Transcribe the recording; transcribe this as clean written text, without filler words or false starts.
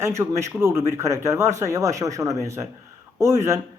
En çok meşgul olduğu bir karakter varsa yavaş yavaş ona benzer. O yüzden.